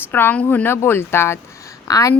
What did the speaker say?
Strong होणं बोलतात. आणि.